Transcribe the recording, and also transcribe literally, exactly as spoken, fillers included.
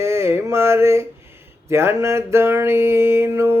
મારે ધ્યાન ધણીનું.